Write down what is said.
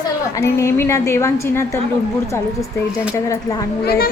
आणि नेहमी ना देवांची ना तर लुडबुड चालूच असते. ज्यांच्या घरात लहान मुलं आहेत.